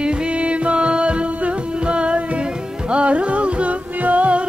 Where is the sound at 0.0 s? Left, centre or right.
Centre.